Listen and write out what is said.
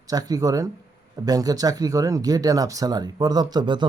চাকরি করেন, ব্যাংকের চাকরি করেন, gate enough salary, পর্যাপ্ত বেতন।